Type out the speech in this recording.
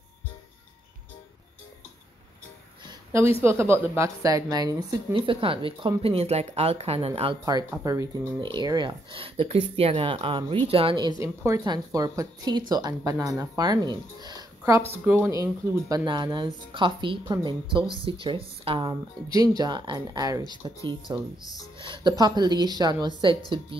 Now, we spoke about the bauxite mining. It's significant with companies like Alcan and Alpart operating in the area. The Christiana region is important for potato and banana farming. Crops grown include bananas, coffee, pimento, citrus, ginger, and Irish potatoes. The population was said to be